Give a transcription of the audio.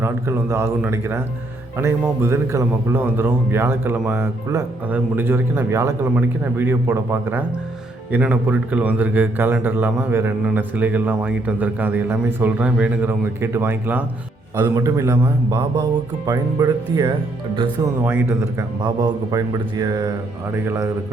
நாட்கள் வந்து ஆகும்னு நினைக்கிறேன். அநேகமாக புதன்கிழமைக்குள்ளே வந்துடும். வியாழக்கிழமைக்குள்ளே, அதாவது முடிஞ்ச வரைக்கும் நான் வியாழக்கிழமை அன்றைக்கி நான் வீடியோ போட பார்க்குறேன். என்னென்ன பொருட்கள் வந்திருக்கு, கேலண்டர் இல்லாமல் வேறு என்னென்ன சிலைகள்லாம் வாங்கிட்டு வந்திருக்கேன், அது எல்லாமே சொல்கிறேன். வேணுங்கிறவங்க கேட்டு வாங்கிக்கலாம். அது மட்டும் இல்லாமல் பாபாவுக்கு பயன்படுத்திய ட்ரெஸ்ஸு வந்து வாங்கிட்டு வந்திருக்கேன். பாபாவுக்கு பயன்படுத்திய ஆடைகளாக இருக்கட்டும்.